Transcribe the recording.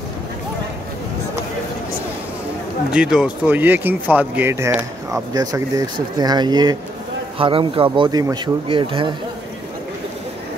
जी दोस्तों, ये king Fahd gate है। आप जैसा कि देख सकते हैं ये हरम का बहुत ही मशहूर गेट है।